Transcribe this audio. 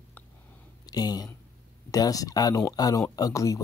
And that's, I don't agree with.